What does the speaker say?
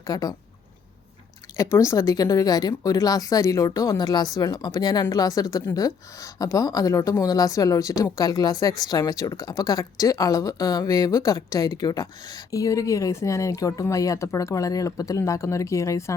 കേട്ടോ. എപ്പോഴും ശ്രദ്ധിക്കേണ്ട ഒരു കാര്യം, ഒരു ഗ്ലാസ് അരിയിലോട്ട് 1.5 ഗ്ലാസ് വെള്ളം. അപ്പോൾ ഞാൻ 2 ഗ്ലാസ് എടുത്തിട്ടുണ്ട്. അപ്പോൾ അതിലോട്ട് 3 ഗ്ലാസ് വെള്ളം ഒഴിച്ചിട്ട് 3/4 ഗ്ലാസ് എക്സ്ട്രാ വെച്ച് കൊടുക്കുക. അപ്പോൾ കറക്റ്റ് അളവ്, വേവ് കറക്റ്റ് ആയിരിക്കും കേട്ടോ. ഈ ഒരു ഗീ റൈസ് ഞാൻ എനിക്കൊട്ടും വയ്യാത്തപ്പോഴൊക്കെ വളരെ എളുപ്പത്തിൽ ഉണ്ടാക്കുന്ന ഒരു ഗീ റൈസാണ്.